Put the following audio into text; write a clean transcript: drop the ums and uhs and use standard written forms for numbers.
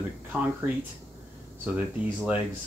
The concrete so that these legs